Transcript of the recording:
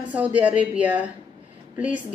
Saudi Arabia, please.